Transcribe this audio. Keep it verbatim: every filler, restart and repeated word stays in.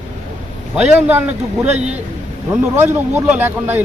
భయాందోళనకు గురయ్యి రెండు రోజులు ఊర్లో లేకుండా.